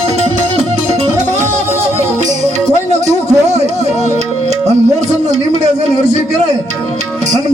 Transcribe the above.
અરે બાપ, કોઈને દુઃખ હોય અને મોરસનના લીમડે જઈને અરજી કરે અને.